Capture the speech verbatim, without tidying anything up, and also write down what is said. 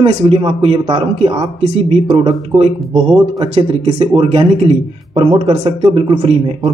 मैं इस वीडियो में आपको ये बता रहा हूँ कि आप किसी भी प्रोडक्ट को एक बहुत अच्छे तरीके से ऑर्गेनिकली प्रमोट कर सकते हो बिल्कुल फ्री में। और।